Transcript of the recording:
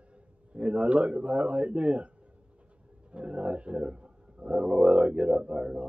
And I looked about like this, and I said, I don't know whether I get up there or not.